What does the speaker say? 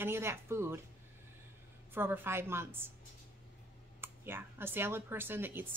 Any of that food for over 5 months. Yeah, a salad person that eats